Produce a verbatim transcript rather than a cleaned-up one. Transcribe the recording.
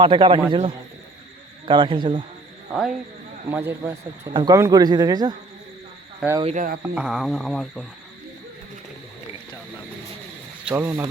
মাঠে কারা খেলছিল? কারা খেলছিল? ওই মাঝের পাড়ার সব ছেলে। আমি কমেন্ট করেছি, দেখেছো? হ্যাঁ, ওইটা আপনি। আমার কোনো চলো না।